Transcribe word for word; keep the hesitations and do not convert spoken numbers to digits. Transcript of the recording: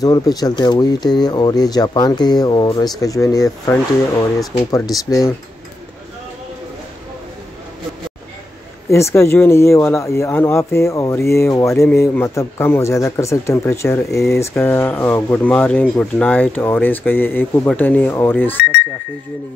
Zone पे चलते हैं वही हीटर है और ये जापान के है और इसका जो है ये फ्रंट है और ये इसके ऊपर डिस्प्ले है। इसका जो है ना ये वाला ये ऑन ऑफ है और ये वाले में मतलब कम और ज़्यादा कर सकते टेम्परेचर। ये इसका good morning, good night और इसका ये एको बटन है और ये सबसे आखिरी जो है ना।